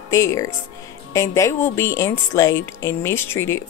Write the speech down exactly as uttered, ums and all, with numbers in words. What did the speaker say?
theirs, and they will be enslaved and mistreated.